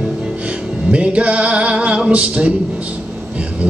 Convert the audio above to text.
Make our mistakes and